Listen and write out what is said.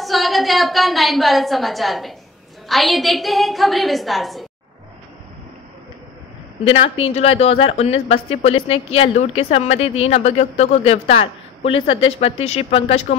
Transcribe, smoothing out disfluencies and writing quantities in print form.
स्वागत है आपका 9 भारत समाचार में। आइए देखते हैं खबरें विस्तार से। दिनांक 3 जुलाई 2019 बस्ती पुलिस ने किया लूट के संबंधी 3 अभियुक्तों को गिरफ्तार। पुलिस अध्यक्ष बस्ती श्री पंकज कुमार।